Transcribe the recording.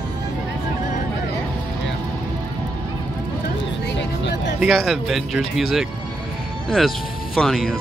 They got Avengers music. That is funny.